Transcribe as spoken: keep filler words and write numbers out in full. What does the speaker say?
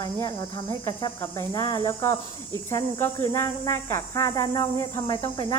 เนี่ยเราทำให้กระชับกับใบหน้า แล้วก็อีกชั้นหนึ่งก็คือหน้าหน้ากากผ้าด้านนอกเนี่ยทำไมต้องเป็นหน้า